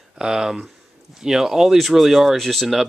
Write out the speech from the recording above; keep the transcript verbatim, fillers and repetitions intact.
Um, you know, all these really are is just an